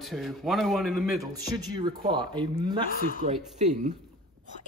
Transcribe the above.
2, 101 in the middle, should you require a massive great thing. What